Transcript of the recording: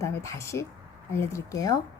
다음에 다시 알려드릴게요.